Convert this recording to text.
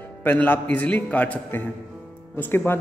Panel आप easily काट सकते हैं। उसके बाद।